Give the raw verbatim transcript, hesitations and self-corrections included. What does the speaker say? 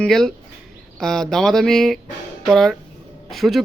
Single দামাদামি করার সুযোগ।